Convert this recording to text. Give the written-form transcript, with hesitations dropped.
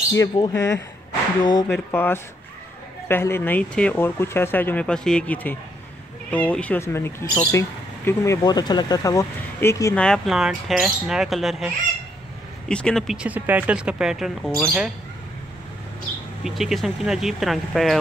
ये वो हैं जो मेरे पास पहले नहीं थे और कुछ ऐसा है जो मेरे पास एक ही थे, तो इसी वजह से मैंने की शॉपिंग, क्योंकि मुझे बहुत अच्छा लगता था वो। एक ये नया प्लांट है, नया कलर है, इसके ना पीछे से पेटल्स का पैटर्न और है, पीछे किस्म की ना अजीब तरह की।